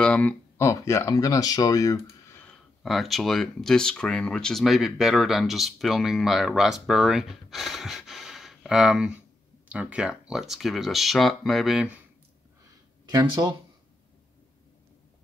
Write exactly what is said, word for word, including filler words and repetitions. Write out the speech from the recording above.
Um, oh yeah, I'm gonna show you actually this screen, which is maybe better than just filming my Raspberry. um, okay, let's give it a shot maybe. Cancel.